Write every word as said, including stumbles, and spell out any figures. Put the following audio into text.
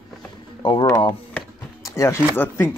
Overall, yeah, she's, I think.